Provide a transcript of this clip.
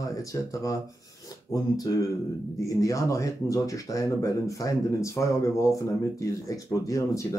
etc. Und die Indianer hätten solche Steine bei den Feinden ins Feuer geworfen, damit die explodieren und sie dann